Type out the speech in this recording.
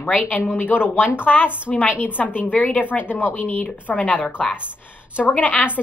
Right? And when we go to one class, we might need something very different than what we need from another class. So we're going to ask the